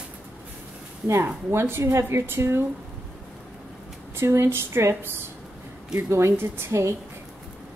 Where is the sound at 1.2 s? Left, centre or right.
Right.